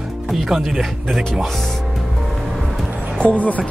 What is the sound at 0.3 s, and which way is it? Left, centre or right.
Speech, centre.